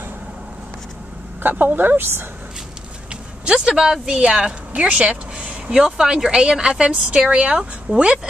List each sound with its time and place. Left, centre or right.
1.4 s speech: right
3.4 s speech: right
4.2 s speech: right